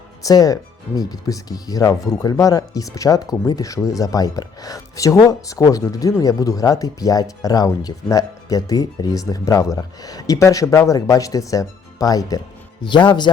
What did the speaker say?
Це мій підписник, який грав в гру Кальмара, і спочатку ми пішли за Пайпер. Всього з кожною людиною я буду грати 5 раундів на 5 різних бравлерах. І перший бравлер, як бачите, це Пайпер. Я взяв.